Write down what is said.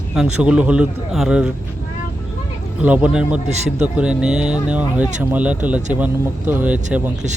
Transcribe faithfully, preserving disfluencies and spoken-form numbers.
মাংসগুলো হলুদ আর লবণের মধ্যে সিদ্ধ করে নিয়ে নেওয়া হয়েছে, ময়লা টয়লা জীবাণুমুক্ত হয়েছে এবং।